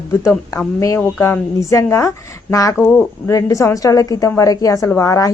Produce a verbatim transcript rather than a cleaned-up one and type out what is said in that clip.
అద్భుతం. అమ్మే ఒక నిజంగా నాకు రెండు సంవత్సరాల క్రితం వరకు అసలు వారాహి.